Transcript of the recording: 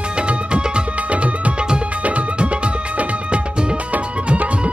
(no speech)